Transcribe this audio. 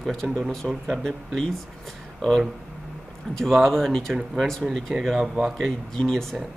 Question दोनों solve कर दें प्लीज़, और जवाब नीचे कमेंट्स में लिखें अगर आप वाकई जीनियस हैं।